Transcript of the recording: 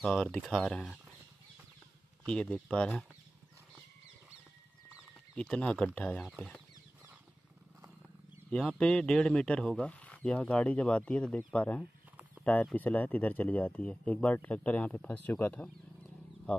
और दिखा रहे हैं। ये देख पा रहे हैं इतना गड्ढा है यहाँ पे, यहाँ पे 1.5 मीटर होगा। यहाँ गाड़ी जब आती है तो देख पा रहे हैं टायर फिसला है तो इधर चली जाती है। एक बार ट्रैक्टर यहाँ पे फंस चुका था।